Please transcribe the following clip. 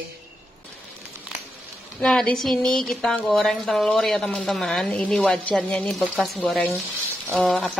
Nah, di sini kita goreng telur ya teman-teman. Ini wajannya ini bekas goreng apa.